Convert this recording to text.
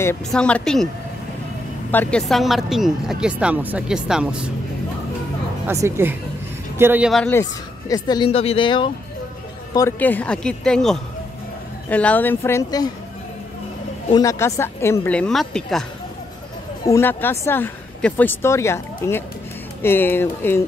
San Martín, Parque San Martín, aquí estamos, aquí estamos. Así que quiero llevarles este lindo video porque aquí tengo el lado de enfrente una casa emblemática, una casa que fue historia en